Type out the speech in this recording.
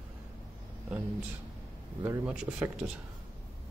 and very much affected.